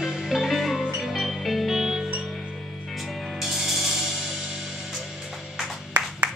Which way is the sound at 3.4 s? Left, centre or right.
Centre.